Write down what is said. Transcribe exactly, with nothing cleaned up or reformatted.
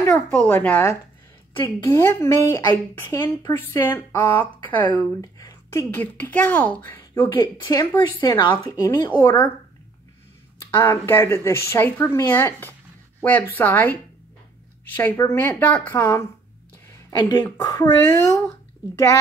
Wonderful enough to give me a ten percent off code to give to y'all. You'll get ten percent off any order. Um, go to the Shapermint website, shapermint dot com, and do crew.